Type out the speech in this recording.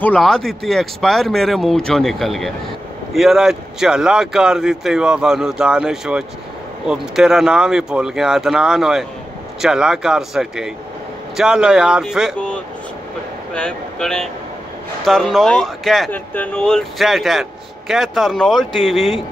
भुला दी, एक्सपायर मेरे मुंह चों निकल गया यार, चला कर दी बाबा नु दानिश, तेरा नाम ही भुल गया, अदनान होए, चला कर सके। चलो यार फिर करें। तरनो क्या तरनोल क्या तरनोल टीवी।